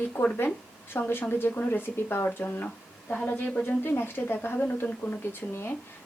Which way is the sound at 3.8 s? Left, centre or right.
Left.